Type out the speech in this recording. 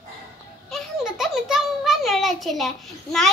Ehanda tami tang wana la chile.